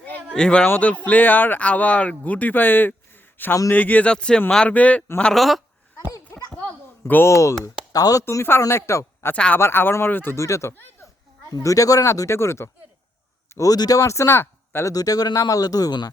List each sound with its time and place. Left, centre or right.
0.3 s speech: centre
0.6 s speech: left
5.3 s speech: centre
7.3 s speech: left
7.9 s speech: left
8.2 s a man's voice: left
9.3 s speech: centre
9.6 s speech: left
10.3 s speech: left
13.6 s speech: left
14.8 s speech: left